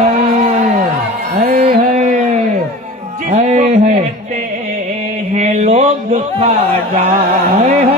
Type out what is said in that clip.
जिसको कहते हैं लोग ख्वाजा।